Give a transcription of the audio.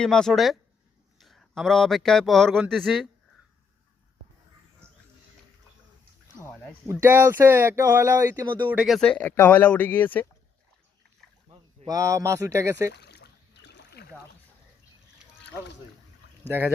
মাছ ওঠে, আমরা অপেক্ষায় প্রহর গুনতেছি। উঠে আছে একটা হয়লা, ইতিমধ্যে উঠে গেছে, একটা হয়লা উঠে গিয়েছে বা মাছ উঠে গেছে, দেখা।